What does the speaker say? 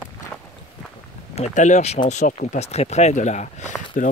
Tout à l'heure, je ferai en sorte qu'on passe très près de